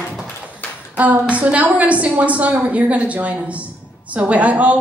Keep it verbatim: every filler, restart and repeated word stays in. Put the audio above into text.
Um, so now we're gonna sing one song and you're gonna join us. So wait, I always.